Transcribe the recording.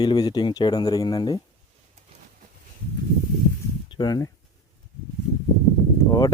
Field visiting చేయడం జరిగిందండి. చూడండి, తోట.